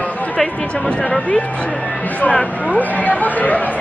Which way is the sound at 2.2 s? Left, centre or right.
Left.